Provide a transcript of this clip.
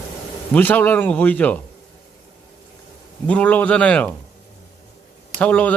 물 차올라오는 거 보이죠? 물 올라오잖아요. 차 올라오잖아요.